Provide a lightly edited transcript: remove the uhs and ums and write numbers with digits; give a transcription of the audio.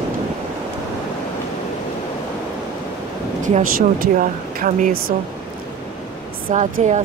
Tia shoti ya kamiso. Sate ya.